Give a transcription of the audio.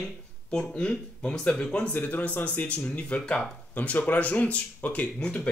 Por 1, vamos saber quantos eletrões são aceitos no nível K. Vamos calcular juntos? Ok, muito bem.